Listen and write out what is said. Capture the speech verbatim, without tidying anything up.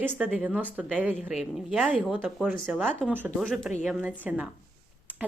чотириста дев'яносто дев'ять гривень. Я його також взяла, тому що дуже приємна ціна.